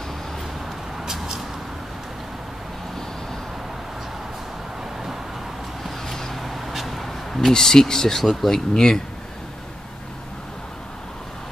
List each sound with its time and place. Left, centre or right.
1.0 s vehicle: centre
5.9 s vehicle: centre
6.4 s a sound: centre
7.5 s speech: centre
8.2 s speech: centre
8.7 s speech: left